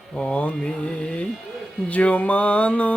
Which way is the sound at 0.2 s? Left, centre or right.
Left.